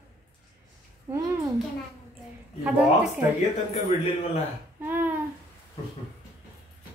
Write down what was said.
ಈ ಬಾಕ್ಸ್ ತೆಗಿಯೋ ತನಕ ಬಿಡ್ಲಿಲ್ವಲ್ಲ. ಹಾಂ.